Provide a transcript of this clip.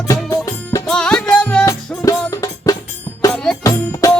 বাঘের সুরত। আরে।